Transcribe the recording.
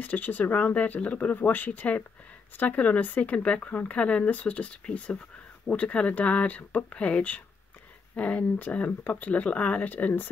Stitches around that, a little bit of washi tape, stuck it on a second background color, and this was just a piece of watercolor dyed book page, and popped a little eyelet in.